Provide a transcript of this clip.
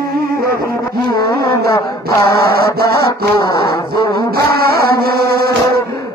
बाबा को जिंदा।